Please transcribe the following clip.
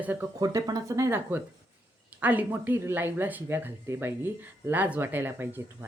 सारखं खोटेपणाचं नाही दाखवत. आली मोठी लाईव्हला शिव्या घालते बाई, लाज वाटायला पाहिजे तुम्हाला.